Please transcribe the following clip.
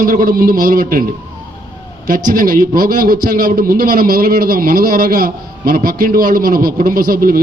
అందరూ కూడా ముందు మొదలు పెట్టండి. ఖచ్చితంగా ఈ ప్రోగ్రాంకి వచ్చాం కాబట్టి ముందు మనం మొదలు పెడదాం. మన ద్వారాగా మన పక్కింటి వాళ్ళు, మన కుటుంబ సభ్యులు.